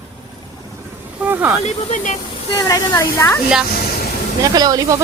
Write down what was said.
Lollipop എന്റെ favourite ഒന്നും അറിയില്ല. ഇല്ല, നിനക്ക് ലോലിപോപ്പ്.